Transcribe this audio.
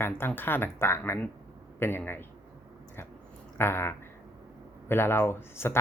การตั้งค่าต่างๆนั้นเป็นยังไง ครับ เวลาเราสตาร์